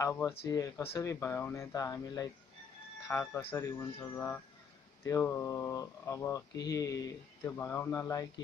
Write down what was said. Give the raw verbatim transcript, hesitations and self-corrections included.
अब चाहिँ कसरी भगाउने त हामीलाई थाहा कसरी हुन्छ त? त्यो अब केही त्यो भगाउनलाई।